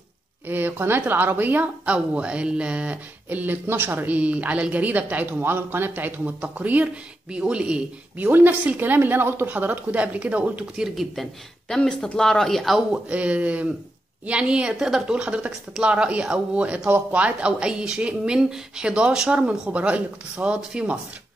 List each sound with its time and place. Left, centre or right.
0.5 s a woman's voice: right
8.3 s a woman's voice: right
10.8 s speech: centre
12.9 s a woman's voice: centre